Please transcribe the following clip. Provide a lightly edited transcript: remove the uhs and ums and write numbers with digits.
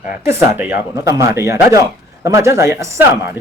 သစ္စာတရားပေါ့နော်သမ္မာတရား။ဒါကြောင့်သမ္မာကျမ်းစာရဲ့အစမှာ။